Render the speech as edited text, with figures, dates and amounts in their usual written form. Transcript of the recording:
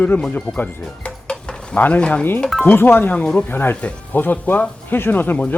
를 먼저 볶아주세요. 마늘 향이 고소한 향으로 변할 때 버섯과 캐슈넛을 먼저.